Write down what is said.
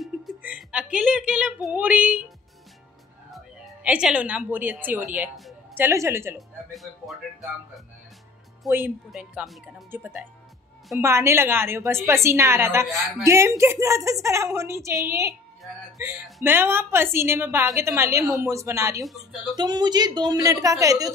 अकेले अकेले बोरी। ए चलो ना, बोरियत सी हो रही है, चलो चलो चलो। यार मेरे को इम्पोर्टेंट काम करना है। कोई इम्पोर्टेंट काम नहीं करना, मुझे पता है तुम बहाने लगा रहे हो, बस पसीना आ रहा था, गेम खेल रहा था, शर्म होनी चाहिए। मैं वहाँ पसीने में भागे तुम्हारे लिए मोमोज बना रही हूँ, तुम मुझे 2 मिनट का कहते हो।